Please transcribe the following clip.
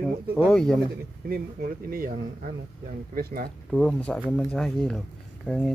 Oh iya, Mas. Ini mulut ini yang anu, yang Krishna. Duh, mesake men cah iki lho. Kayak.